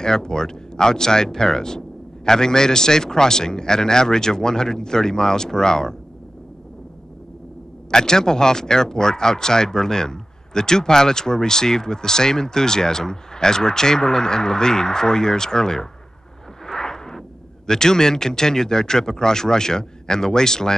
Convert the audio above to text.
Airport outside Paris, having made a safe crossing at an average of 130 miles per hour. At Tempelhof Airport outside Berlin, the two pilots were received with the same enthusiasm as were Chamberlain and Levine 4 years earlier. The two men continued their trip across Russia and the wasteland.